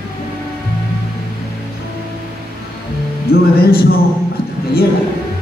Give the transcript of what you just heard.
Yo me venzo hasta que llega.